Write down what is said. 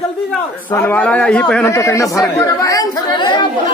सनवाला या यही पहन हम तो कहना भर गया।